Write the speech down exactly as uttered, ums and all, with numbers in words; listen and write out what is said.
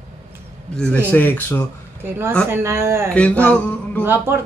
de, de Sí. sexo. Que no hace nada, que no, no, no aporta.